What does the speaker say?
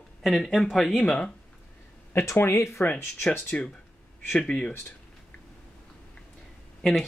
And an empyema, a 28 French chest tube should be used. In a